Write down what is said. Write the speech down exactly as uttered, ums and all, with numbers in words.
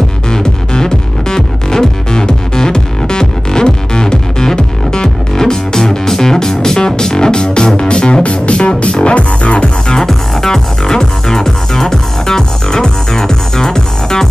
(no speech)